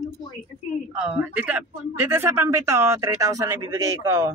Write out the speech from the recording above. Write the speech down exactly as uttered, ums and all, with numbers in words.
Oh, dito, dito sa pampito, three thousand na ibibigay ko.